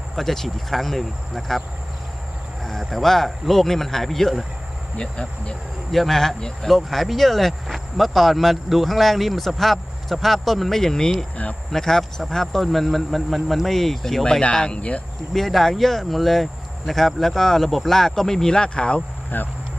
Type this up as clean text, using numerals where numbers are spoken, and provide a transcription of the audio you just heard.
ก็จะฉีดอีกครั้งหนึ่งนะครับ แต่ว่าโรคนี่มันหายไปเยอะเลย เยอะครับเยอะ เยอะไหมฮะ เยอะครับ โรคหายไปเยอะเลย เมื่อก่อนมาดูครั้งแรกนี้มันสภาพต้นมันไม่อย่างนี้ ครับ นะครับ สภาพต้นมันไม่เขียวใบตั้ง ด่างเยอะ เบี้ยด่างเยอะหมดเลยนะครับ แล้วก็ระบบรากก็ไม่มีรากขาว ครับ